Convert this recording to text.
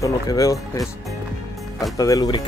Lo que veo es falta de lubricante.